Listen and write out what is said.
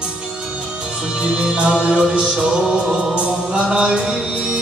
好きになるよりしょうがない。